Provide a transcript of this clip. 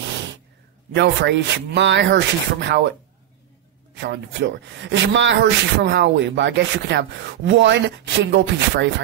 No, Freddy, it's my Hershey's from Halloween. It's on the floor. It's my Hershey's from Halloween, but I guess you can have one single piece, Freddy.